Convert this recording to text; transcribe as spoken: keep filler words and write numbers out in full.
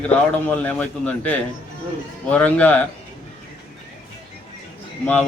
రావడం వలన ఏమవుతుందంటే, ఘోరంగా మా.